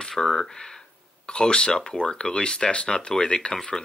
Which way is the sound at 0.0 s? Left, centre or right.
Centre.